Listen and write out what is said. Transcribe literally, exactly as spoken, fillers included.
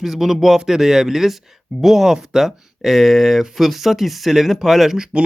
Biz bunu bu haftaya da yayabiliriz. Bu hafta e, fırsat hisselerini paylaşmış.